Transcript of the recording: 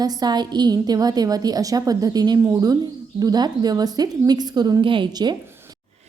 साय येईन तेव्हा तेव्हा ती अशा पद्धतीने मोडून दुधात व्यवस्थित मिक्स करून घ्यायचे.